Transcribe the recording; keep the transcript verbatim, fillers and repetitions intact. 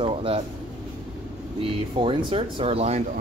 So that the four inserts are aligned on.